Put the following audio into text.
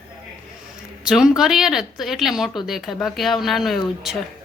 Zoom કરીએ ને તો એટલે મોટું દેખાય, બાકી આવું નાનું એવું જ છે.